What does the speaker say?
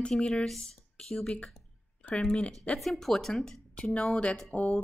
Centimeters cubic per minute. That's important to know that all